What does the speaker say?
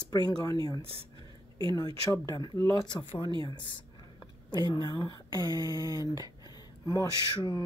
Spring onions, chop them, lots of onions, and mushroom.